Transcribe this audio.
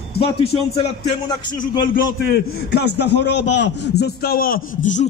2000 lat temu na krzyżu Golgoty każda choroba została wrzucona.